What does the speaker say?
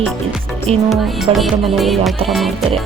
ಏನು ಬಡವರ ಮನೆಯಲ್ಲಿ ಯಾವ ಥರ ಮಾಡ್ತಾರೆ.